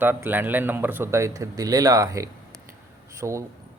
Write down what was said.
Landline नंबरसुद्धा इथे दिलेला आहे. सो.